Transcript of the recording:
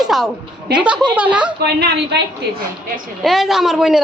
চাও জুতা খুলবা না? কয় না, আমি বাইকতে যাই দেশে। এই যে আমার বোনের।